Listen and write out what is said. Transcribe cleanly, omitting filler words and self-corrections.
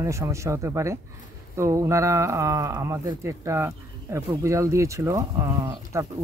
সমস্যা হতে পারে। তো ওনারা আমাদেরকে একটা প্রপোজাল দিয়েছিল। তারপর।